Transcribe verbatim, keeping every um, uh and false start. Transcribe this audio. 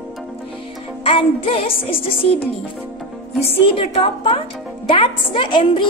And this is the seed leaf. You see the top part? That's the embryo.